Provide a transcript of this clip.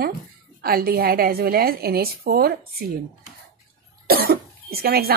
Aldehyde as well as NH4Cl। इसका मैं।